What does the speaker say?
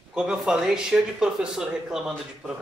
Como eu falei, cheio de professor reclamando de